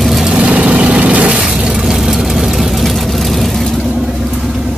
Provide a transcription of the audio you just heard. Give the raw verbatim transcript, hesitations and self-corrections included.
(no speech)